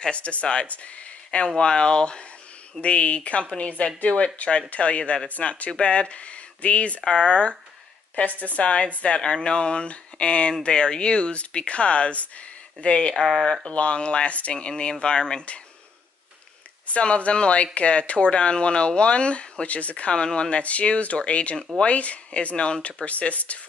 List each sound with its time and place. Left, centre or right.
0.1 s speech: left
8.2 s speech: left
13.1 s speech: centre
13.7 s speech: left
16.8 s speech: left